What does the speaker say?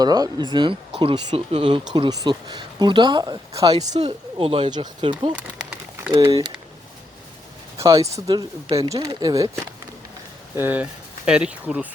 Üzüm kurusu. Burada kayısı اولاجاقدیر بو. Kayısıdır bence. Evet. Erik kurusu.